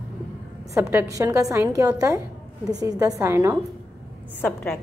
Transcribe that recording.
Subtraction का sign क्या होता है? This is the sign of subtraction.